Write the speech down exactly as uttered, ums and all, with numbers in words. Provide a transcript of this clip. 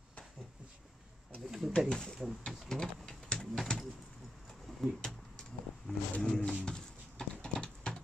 Look at it, no?